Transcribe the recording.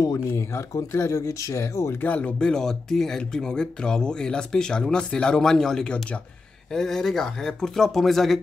Al contrario che c'è? Oh, il Gallo Belotti è il primo che trovo e la speciale una stella Romagnoli che ho già. Regà, purtroppo mi sa che